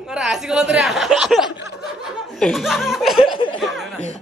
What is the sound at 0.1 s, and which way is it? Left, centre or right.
Speech, centre.